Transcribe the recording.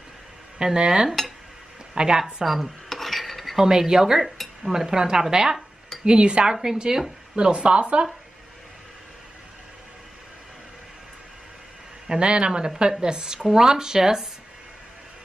And then I got some homemade yogurt I'm going to put on top of that. You can use sour cream too, little salsa. And then I'm going to put this scrumptious